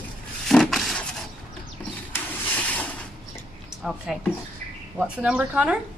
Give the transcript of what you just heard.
Okay. What's the number, Connor?